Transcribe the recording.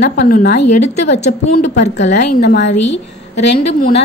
என்ன பண்ணுன்னா, எடுத்து வச்ச பூண்டு பற்களை இந்த மாதிரி 2-3